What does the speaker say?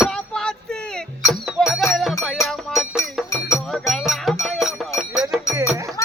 பாப்பாத்தி போகலாமையா மாத்தி, போகலாமையா மாத்தி. எதுக்கு?